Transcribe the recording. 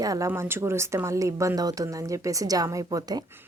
అలా మంచు కురిస్తే మళ్ళీ ఇబ్బంది అవుతుందని చెప్పేసి జామ్ అయిపోతే.